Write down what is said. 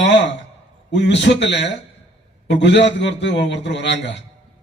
விஸ்வத்துல ஒரு குஜராத்துக்கு ஒருத்தர் வராங்க.